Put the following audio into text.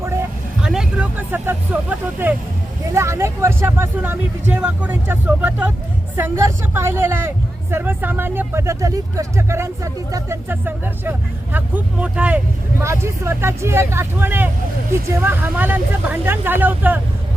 अनेक लोक सतत सोबत होते. गेल्या अनेक वर्षापासून आम्ही विजय वाकोडेंच्या सोबत आहोत. संघर्ष पाहिलेला आहे. सर्वसामान्य पददलित कष्टकऱ्यांसाठीचा त्यांचा संघर्ष हा खूप मोठा आहे. माझी स्वतःची एक आठवण आहे की जेव्हा हमालांचं भांडण झालं होतं.